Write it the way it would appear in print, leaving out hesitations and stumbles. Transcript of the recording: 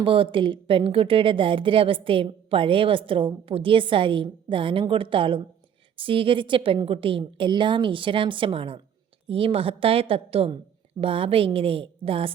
സംഭവത്തിൽ പെൺകുട്ടിയുടെ ദാരിദ്ര്യാവസ്ഥയും പഴയ വസ്ത്രവും പുതിയ സാരിയും ദാനം കൊടുത്ത ആളും സ്വീകരിച്ച പെൺകുട്ടിയും എല്ലാം ഈശ്വരാംശമാണ്. ഈ മഹത്തായ തത്വം ബാബ ഇങ്ങനെ.